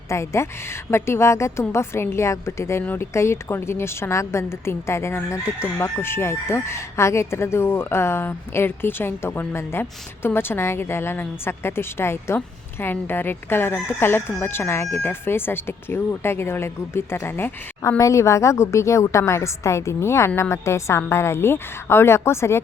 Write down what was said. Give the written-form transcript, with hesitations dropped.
ಇದ್ದೆ. ಬಟ್ ಇವಾಗ ತುಂಬ ಫ್ರೆಂಡ್ಲಿ ಆಗಿಬಿಟ್ಟಿದೆ ನೋಡಿ. ಕೈ ಇಟ್ಕೊಂಡಿದ್ದೀನಿ, ಎಷ್ಟು ಚೆನ್ನಾಗಿ ಬಂದು ತಿಂತಾ ಇದೆ. ನನಗಂತೂ ತುಂಬ ಖುಷಿ ಆಯಿತು. ಹಾಗೆ ಈ ಥರದ್ದು ಎರಡು ಕೀ ಚೈನ್ ತೊಗೊಂಡು ಬಂದೆ. ತುಂಬ ಚೆನ್ನಾಗಿದೆ ಅಲ್ಲ? ನಂಗೆ ಸಖತ್ ಇಷ್ಟ ಆಯಿತು. And red colour ಅಂತೂ ಕಲರ್ ತುಂಬ ಚೆನ್ನಾಗಿದೆ. ಫೇಸ್ ಅಷ್ಟೇ ಕ್ಯೂಟಾಗಿದೆ, ಒಳ್ಳೆ ಗುಬ್ಬಿ ಥರನೇ. ಆಮೇಲೆ ಇವಾಗ ಗುಬ್ಬಿಗೆ ಊಟ ಮಾಡಿಸ್ತಾ ಇದ್ದೀನಿ ಅನ್ನ ಮತ್ತು ಸಾಂಬಾರಲ್ಲಿ. ಅವಳು ಯಾಕೋ ಸರಿಯಾಗಿ.